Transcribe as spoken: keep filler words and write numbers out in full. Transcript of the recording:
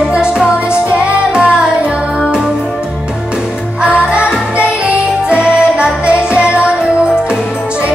Ptaszkowie śpiewają. A na tej lipce, na tej zieloniutkiej.